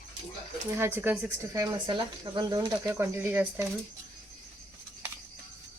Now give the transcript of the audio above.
आणि हा चिकन 65 मसाला आपण दोन टाकूया, क्वांटिटी जास्त आहे म्हणून.